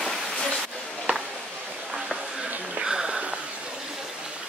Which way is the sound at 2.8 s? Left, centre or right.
Centre.